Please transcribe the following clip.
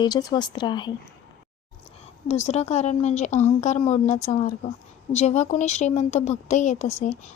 तेजस वस्त्र आहे. दुसरं कारण म्हणजे अहंकार मोडण्याचा मार्ग. जेव्हा कुणी श्रीमंत भक्त येत असे.